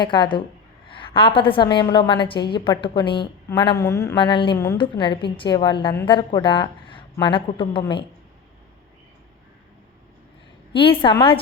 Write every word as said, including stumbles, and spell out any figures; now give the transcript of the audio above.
కాదు, ఆపద సమయంలో మన చెయ్యి పట్టుకొని మన మున్ మనల్ని ముందుకు నడిపించే వాళ్ళందరూ కూడా మన కుటుంబమే. ఈ సమాజం.